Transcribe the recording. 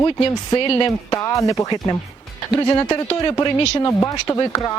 Могутнім, сильним та непохитним. Друзі, на територію переміщено баштовий кран.